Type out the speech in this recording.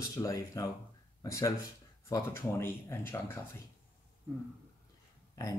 Alive now, myself, Father Tony and John Coffey. And